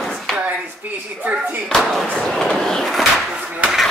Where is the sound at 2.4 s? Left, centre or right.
Centre.